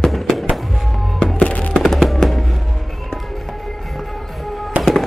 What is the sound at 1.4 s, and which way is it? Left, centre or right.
Fireworks, left.